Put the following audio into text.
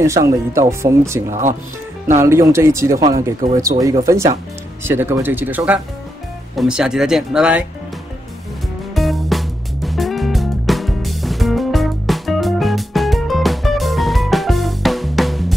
上的一道风景了啊。那利用这一集的话呢，给各位做一个分享，谢谢各位这一集的收看，我们下集再见，拜拜。